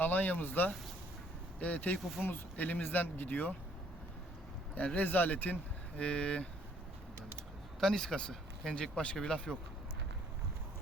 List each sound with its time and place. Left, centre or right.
0.0 s speech: left
4.9 s speech: left
6.0 s speech: centre
7.8 s speech: centre